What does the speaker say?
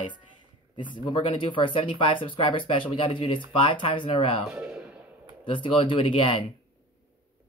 This is what we're gonna do for our 75 subscriber special. We gotta do this 5 times in a row. Let's go do it again.